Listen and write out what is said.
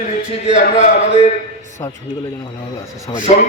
নিচ্ছি যে আমরা আমাদের সব ছবিগুলো যেন ভালোভাবে আসে সবাই।